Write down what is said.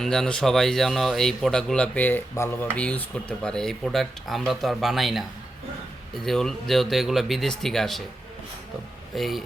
যেন সবাই যেন এই প্রোডাক্টগুলো পেয়ে ভালোভাবে ইউজ করতে পারে। এই প্রোডাক্ট আমরা তো আর বানাই না, যেহেতু এগুলো বিদেশ থেকে আসে। তো এই।